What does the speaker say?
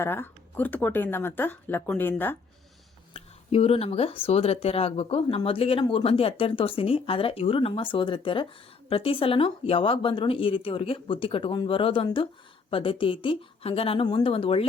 ಕುರ್ತಕೋಟೆಯಿಂದ ಮತ್ತು ಲಕ್ಕುಂಡಿಯಿಂದ. ಇವರು ನಮಗೆ ಸೋದರತ್ತೆಯರ ಆಗಬೇಕು. ನಮ್ಮ ಮೊದಲಿಗೆ ಮೂರು ಮಂದಿ ಅತ್ತೆಯರನ್ನ ತೋರಿಸ್ತೀನಿ, ಆದ್ರೆ ಇವರು ನಮ್ಮ ಸೋದರತ್ತೆಯರ. ಪ್ರತಿ ಸಲನೂ ಯಾವಾಗ ಬಂದ್ರೂ ಈ ರೀತಿ ಅವರಿಗೆ ಬುತ್ತಿ ಕಟ್ಕೊಂಡು ಬರೋದೊಂದು ಪದ್ಧತಿ ಐತಿ. ಹಂಗೆ ನಾನು ಮುಂದೆ ಒಂದು ಒಳ್ಳೆ.